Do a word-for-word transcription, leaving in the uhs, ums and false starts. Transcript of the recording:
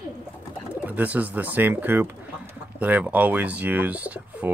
This is the same coop that I've always used for.